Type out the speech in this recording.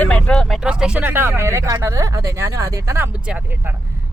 Metro station ആട്ടോ മേലെ കാണുന്നത്. അതെ, ഞാനും ആദ്യമായിട്ടാണ്, അമ്പുച്ചി ആദ്യമായിട്ടാണ്.